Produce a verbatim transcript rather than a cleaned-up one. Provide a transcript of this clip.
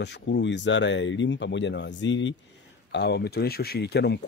Tunashukuru Wizara ya Elimu pamoja na waziri wametuonyesha ushirikiano mkubwa.